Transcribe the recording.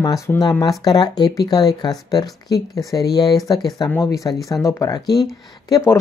Más una máscara épica de Kaspersky, que sería esta que estamos visualizando por aquí, que por